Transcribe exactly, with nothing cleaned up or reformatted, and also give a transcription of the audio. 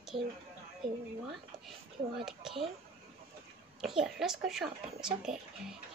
King. Wait, what? You are the king? Here, let's go shopping. It's okay.